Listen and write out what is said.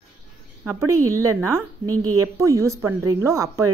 அப்படி இல்லைன்னா நீங்கள் எப்போ யூஸ் பண்ணுறீங்களோ அப்போ.